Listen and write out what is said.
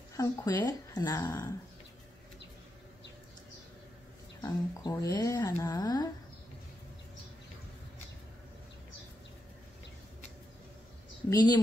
한 코에 하나, 한 코에 하나, 미니.